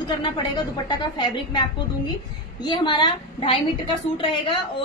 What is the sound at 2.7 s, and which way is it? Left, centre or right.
A woman's voice, centre.